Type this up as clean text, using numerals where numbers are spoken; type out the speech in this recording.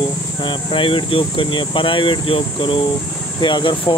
हाँ, private job करनी है प्राइवेट जॉब करो। फिर अगर।